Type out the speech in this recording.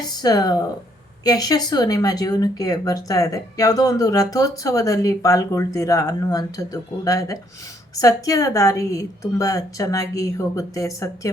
ಯಶಸ್ಸು ನಿಮ್ಮ ಜೀವನಕ್ಕೆ ಬರ್ತಾ ಇದೆ. ಯಾವುದೋ ಒಂದು ರಥೋತ್ಸವದಲ್ಲಿ ಪಾಲ್ಗೊಳ್ತೀರಾ ಅನ್ನುವಂಥದ್ದು ಕೂಡ ಇದೆ. ಸತ್ಯದ ದಾರಿ ತುಂಬ ಚೆನ್ನಾಗಿ ಹೋಗುತ್ತೆ. ಸತ್ಯ.